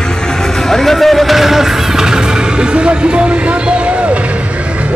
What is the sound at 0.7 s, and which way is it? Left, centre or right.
Music, centre.